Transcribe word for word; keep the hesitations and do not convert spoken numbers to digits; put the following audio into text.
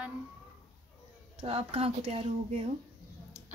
तो आप कहाँ को तैयार हो गए हो?